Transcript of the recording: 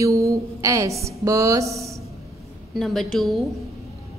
U S, bus. Number 2.